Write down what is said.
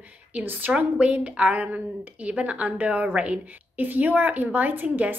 in strong wind and even under rain. If you are inviting guests